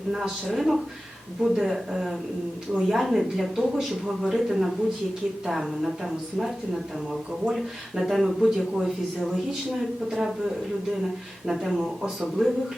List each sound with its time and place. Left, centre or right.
0.2 s speech: centre
7.5 s speech: centre
10.1 s speech: centre
11.4 s speech: centre